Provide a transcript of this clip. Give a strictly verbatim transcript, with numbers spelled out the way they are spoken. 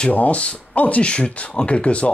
Assurance anti-chute en quelque sorte.